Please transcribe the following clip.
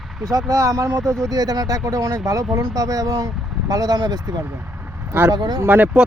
কৃষকরা আমার মতো যদি এই দানাটা করে অনেক ভালো ফলন পাবে এবং ভালো দামে বেচতে পারবে। আর মানে।